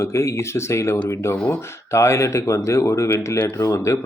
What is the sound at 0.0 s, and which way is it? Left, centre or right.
Speech, left.